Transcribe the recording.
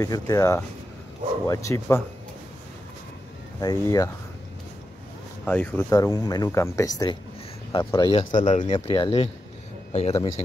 Irte a Huachipa, ahí a disfrutar un menú campestre. Por allá está la avenida Prialé, allá también se